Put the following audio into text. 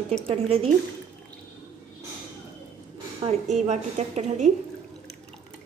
একটা ঢেলে দিই, আর এই বাটিতে একটা ঢালি।